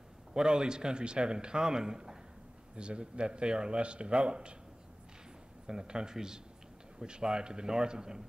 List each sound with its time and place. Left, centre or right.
0.3 s a man's voice: centre
5.7 s a man's voice: centre